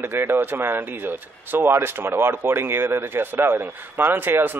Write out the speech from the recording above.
Great అవ్వచ్చు, man అంటే is అవ్వచ్చు. సో వాడు ఇష్టం అన్నమాట, వాడు కోడింగ్ ఏ విధంగా చేస్తాడో ఆ విధంగా. మనం చేయాల్సిన.